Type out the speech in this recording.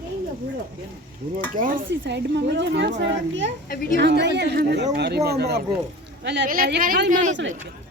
ભૂરો ક્યાં? સાઈડમાં. એ ઊભો આમ આગો. એક થાળીમાં.